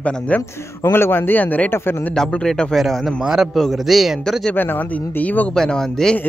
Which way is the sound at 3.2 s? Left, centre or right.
Centre.